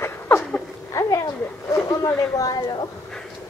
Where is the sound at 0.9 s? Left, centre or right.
Left.